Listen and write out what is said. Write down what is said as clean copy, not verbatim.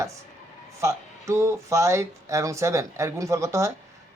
2, 5 এবং 7 এর গুণফল কত হয়?